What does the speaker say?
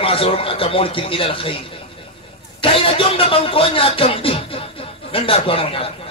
Ka moolu kili ila al khayr. Kayira joŋ be bankoo ɲaa kaŋ bii, meŋ be Alkuraanoo ɲaa?